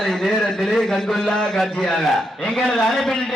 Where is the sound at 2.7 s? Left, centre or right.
Centre.